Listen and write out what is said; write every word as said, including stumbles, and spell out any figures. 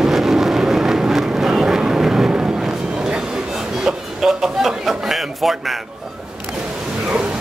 I am Fart Man.